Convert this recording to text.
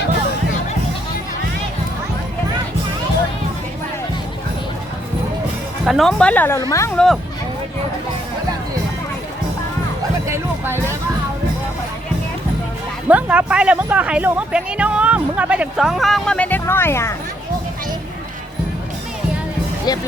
ขนมเบิดแล้วเหรอมั้งลูก มึงเอาไปแล้วมึงก็ให้ลูกมึงเปียงอีน้องมึงเอาไปจากสองห้องมาเป็นเด็กน้อยอ่ะ เรียบ